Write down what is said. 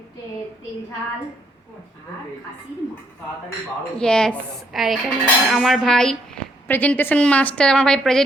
তেল ঝাল আর খাসির মাংস। ইয়েস, আর এখানে আমার ভাই প্রেজেন্টেশন মাস্টার, আমার ভাই।